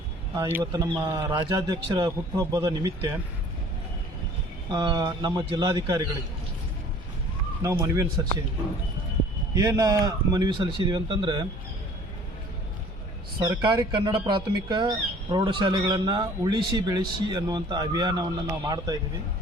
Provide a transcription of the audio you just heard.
ಇವತ್ತು ನಮ್ಮ ರಾಜ್ಯಾಧ್ಯಕ್ಷರ ಹುಟ್ಟುಹಬ್ಬದ ನಿಮಿತ್ತ ನಮ್ಮ ಜಿಲ್ಲಾಧಿಕಾರಿಗಳಿಗೆ ನಾವು ಮನವಿಯನ್ನು ಸಲ್ಲಿಸಿದ್ವಿ. ಏನು ಮನವಿ ಸಲ್ಲಿಸಿದ್ವಿ ಅಂತಂದರೆ, ಸರ್ಕಾರಿ ಕನ್ನಡ ಪ್ರಾಥಮಿಕ ಪ್ರೌಢಶಾಲೆಗಳನ್ನು ಉಳಿಸಿ ಬೆಳೆಸಿ ಅನ್ನುವಂಥ ಅಭಿಯಾನವನ್ನು ನಾವು ಮಾಡ್ತಾ ಇದ್ದೀವಿ.